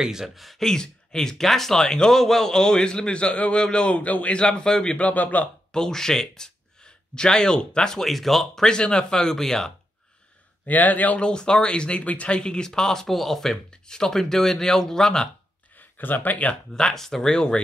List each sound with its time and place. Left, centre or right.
0.0 s speech: centre
0.6 s a man's voice: centre
4.9 s speech: left
5.7 s speech: centre
8.6 s speech: centre
10.6 s speech: left
11.1 s speech: centre
16.0 s speech: left
16.7 s speech: centre
17.3 s speech: centre